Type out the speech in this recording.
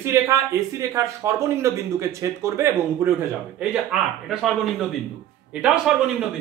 রেখা AC রেখার সর্বনিম্ন বিন্দুকে ছেদ করবে এবং উপরে উঠে যাবে। এই যে 8, এটা সর্বনিম্ন বিন্দু, এটাও সর্বনিম্ন বিন্দু।